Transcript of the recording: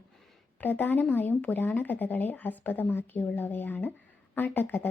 പ്രധാനമായും പുരാണകഥകളെ ആസ്പദമാക്കിയുള്ളവയാണ് ആട്ടക്കഥകൾ.